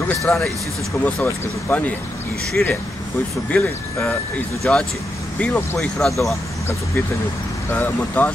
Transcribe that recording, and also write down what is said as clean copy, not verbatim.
Druge strane, iz Sisačko-moslavačke županije i šire, koji su bili izvođači bilo kojih radova kad su u pitanju montaža.